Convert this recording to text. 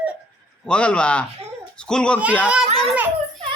ಹೋಗಲ್ವಾ? ಸ್ಕೂಲ್ಗೆ ಹೋಗ್ತೀಯಾ?